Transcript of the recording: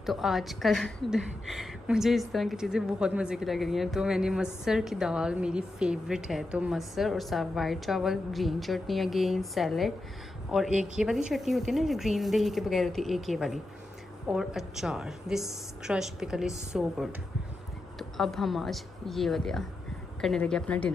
तो आजकल मुझे इस तरह की चीज़ें बहुत मज़े की लग रही हैं। तो मैंने मसर की दाल मेरी फेवरेट है, तो मसर और साथ वाइट चावल, ग्रीन चटनी अगेन, सैलेड, और एक ये वाली चटनी होती है ना जो ग्रीन दही के बगैर होती है, एक ये वाली, और अचार। This crush pickle is so good. तो अब हम आज ये वाला करने लगे अपना डिनर।